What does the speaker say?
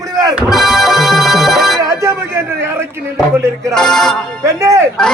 முனிவர் அஜமுகி என்ற அறைக்கு நின்று கொண்டிருக்கிறார். பெண்ணே,